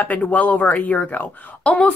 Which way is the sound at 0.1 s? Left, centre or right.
Left.